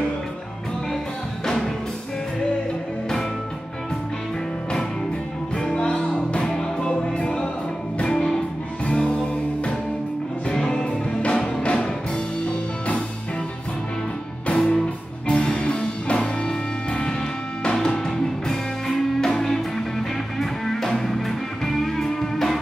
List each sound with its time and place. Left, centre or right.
1.4 s music: centre
5.7 s music: left
6.4 s music: centre
8.8 s music: left
10.5 s music: centre
14.5 s music: left